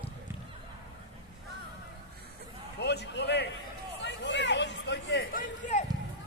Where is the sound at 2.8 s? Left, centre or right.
Left.